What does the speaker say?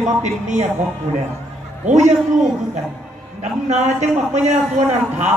มาเป็นเมียของกูแล้ว กูอยากรู้คือกัน ดำนาจังบักพญาสัวนั้นถา